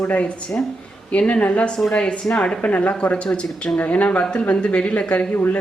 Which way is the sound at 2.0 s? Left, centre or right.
Centre.